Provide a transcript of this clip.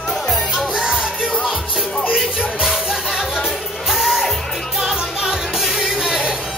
I love you, want you, need you, got to have you. Hey, God Almighty, baby.